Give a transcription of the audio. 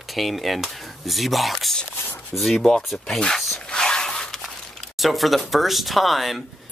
Came in the box of paints. So for the first time,